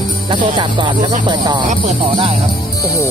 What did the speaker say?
รับโทรศัพท์ก่อนแล้วก็เปิดต่อ ก็เปิดต่อได้ครับ โอ้โห